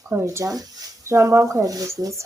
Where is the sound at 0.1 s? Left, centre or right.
Right.